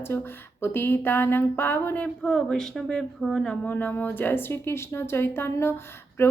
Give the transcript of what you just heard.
পতিতানাং পাবনেভ্যো বৈষ্ণবেভ্যো নমো নমো। জয় Shrikrishna Chaitanya.